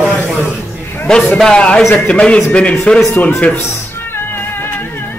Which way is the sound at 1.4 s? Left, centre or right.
Centre.